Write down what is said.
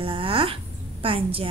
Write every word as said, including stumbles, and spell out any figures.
Adalah panjang.